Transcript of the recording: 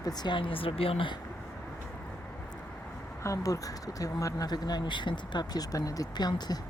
Specjalnie zrobione. Hamburg, tutaj umarł na wygnaniu święty papież Benedykt V.